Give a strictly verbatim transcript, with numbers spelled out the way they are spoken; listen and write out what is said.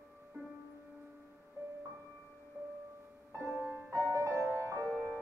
(no speech)